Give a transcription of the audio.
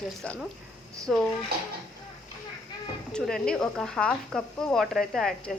చేస్తాను. సో చూడండి, ఒక half cup water అయితే యాడ్ చేస్తాను.